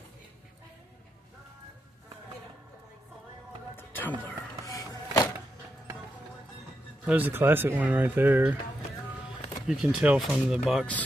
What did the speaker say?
The tumbler. There's the classic one right there. You can tell from the box.